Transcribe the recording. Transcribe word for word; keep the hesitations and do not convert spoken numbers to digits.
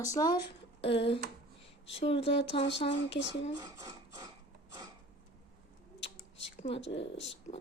Arkadaşlar e, şurada tavşan keselim. Sıkmadı, sıkmadı.